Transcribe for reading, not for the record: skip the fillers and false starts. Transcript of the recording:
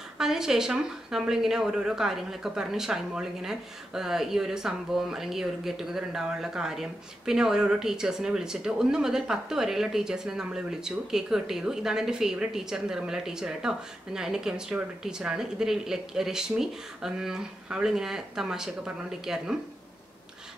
അതിനുശേഷം നമ്മളിങ്ങനെ ഓരോരോ കാര്യങ്ങളൊക്കെ പറഞ്ഞ് ഷൈമോളിങ്ങനെ ഈ ഒരു സംഭവം അല്ലെങ്കിൽ ഈ ഒരു ഗെറ്റ് ടുഗദർ ഉണ്ടാവാനുള്ള കാര്യം, പിന്നെ ഓരോരോ ടീച്ചേഴ്സിനെ വിളിച്ചിട്ട് 1 മുതൽ 10 വരെയുള്ള ടീച്ചേഴ്സിനെ നമ്മൾ വിളിച്ചു, കേക്ക് കട്ട് ചെയ്തു. ഇതാണ് എന്റെ favourite teacher Nirmala teacher കേട്ടോ. ഞാൻ എന്റെ കെമിസ്ട്രി ടീച്ചറാണ്. ഇത് രശ്മി, അവളിങ്ങനെ തമാശയൊക്കെ പറഞ്ഞുകൊണ്ടിരിക്കുകയായിരുന്നു.